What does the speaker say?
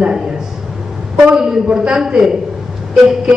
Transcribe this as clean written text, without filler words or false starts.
Hoy lo importante es que